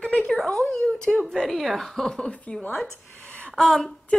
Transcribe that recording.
can make your own YouTube video if you want.